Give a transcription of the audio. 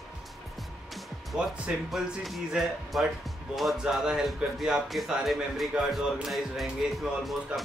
बहुत सिंपल सी चीज़ है बट बहुत ज़्यादा हेल्प करती है। आपके सारे memory cards organise रहेंगे इसमें। ऑलमोस्ट।